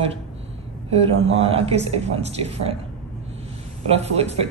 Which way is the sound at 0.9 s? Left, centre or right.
Right.